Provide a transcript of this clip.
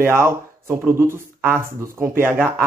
São produtos ácidos com pH